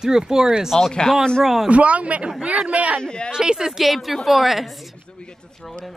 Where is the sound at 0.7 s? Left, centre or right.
Centre.